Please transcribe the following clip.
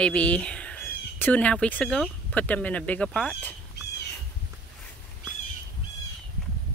Maybe 2.5 weeks ago, put them in a bigger pot.